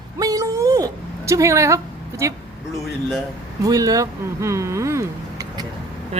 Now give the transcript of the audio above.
ไม่รู้ ชื่อเพลงอะไรครับพี่จิ๊บ Blue in Love Blue in Love อือหือ